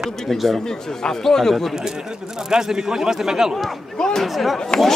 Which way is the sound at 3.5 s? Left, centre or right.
Centre.